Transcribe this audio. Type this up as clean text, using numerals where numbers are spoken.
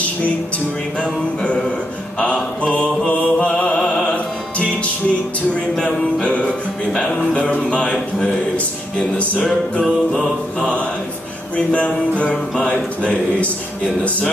Me to remember, Aho earth, teach me to remember, remember my place in the circle of life. Remember my place in the circle.